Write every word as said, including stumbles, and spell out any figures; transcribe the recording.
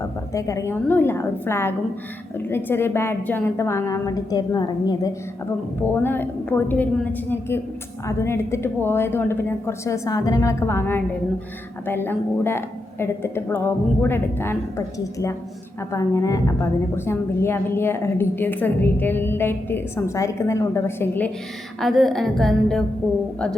പുറത്തേക്ക് ഇറങ്ങി. ഒന്നുമില്ല, ഒരു ഫ്ലാഗും ഒരു ചെറിയ ബാഡ്ജും അങ്ങനത്തെ വാങ്ങാൻ വേണ്ടിയിട്ടായിരുന്നു ഇറങ്ങിയത്. അപ്പം പോകുന്ന പോയിട്ട് വരുമ്പോഴെന്ന് വെച്ച് കഴിഞ്ഞാൽ എനിക്ക് അതിനെടുത്തിട്ട് പോയത് കൊണ്ട് പിന്നെ കുറച്ച് സാധനങ്ങളൊക്കെ വാങ്ങാനുണ്ടായിരുന്നു. അപ്പം എല്ലാം കൂടെ എടുത്തിട്ട് വ്ളോഗും കൂടെ എടുക്കാൻ പറ്റിയിട്ടില്ല. അപ്പം അങ്ങനെ അപ്പം അതിനെക്കുറിച്ച് ഞാൻ വലിയ വലിയ ഡീറ്റെയിൽസ് ഡീറ്റെയിൽഡായിട്ട് സംസാരിക്കുന്നെല്ലാം പക്ഷേങ്കിൽ അത് എനിക്ക് അതിന്റെ അത്.